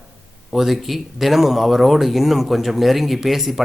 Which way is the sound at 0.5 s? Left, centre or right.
Centre.